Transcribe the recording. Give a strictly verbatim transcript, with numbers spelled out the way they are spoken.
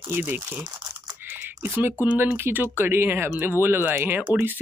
ये देखें, इसमें कुंदन की जो कड़े हैं हमने वो लगाए हैं और इससे।